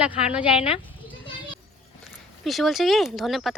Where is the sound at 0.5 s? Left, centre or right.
Centre.